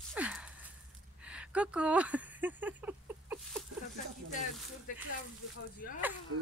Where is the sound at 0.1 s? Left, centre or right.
Centre.